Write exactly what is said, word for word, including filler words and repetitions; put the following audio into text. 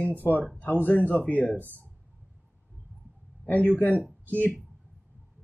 For thousands of years, and you can keep.